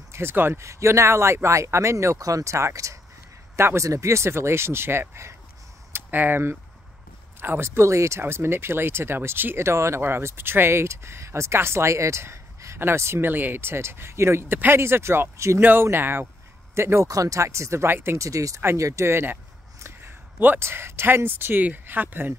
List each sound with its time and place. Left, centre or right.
0.1 s speech: right
0.6 s speech: right
2.1 s speech: right
6.0 s speech: right
13.3 s speech: right
15.6 s speech: right
17.1 s speech: right
17.8 s speech: right
18.1 s speech: right
20.5 s speech: right